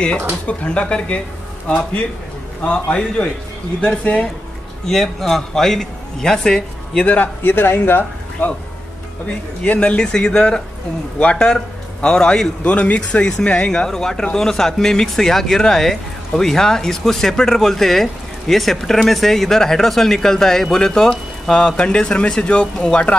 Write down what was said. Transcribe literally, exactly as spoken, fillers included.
उसको ठंडा करके आ, फिर ऑयल जो है इधर से ये ऑयल यहाँ से इधर इधर आएगा। अभी ये नली से इधर वाटर और ऑयल दोनों मिक्स इसमें आएगा और वाटर दोनों साथ में मिक्स यहाँ गिर रहा है। अब यहाँ इसको सेपरेटर बोलते हैं। ये सेपरेटर में से इधर हाइड्रोसोल निकलता है, बोले तो कंडेंसर में से जो वाटर।